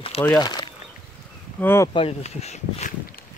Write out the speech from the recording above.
Folia. O, panie, to coś.